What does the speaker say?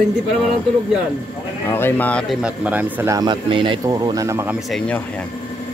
Hindi pa naman ang tunog niyan. Okay mga katim, at maraming salamat. May naituro na naman kami sa inyo. Yan.